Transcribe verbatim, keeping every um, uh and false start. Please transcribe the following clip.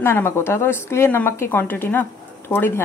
नमक होता है, तो इसलिए नमक की क्वांटिटी ना थोड़ी ध्यान।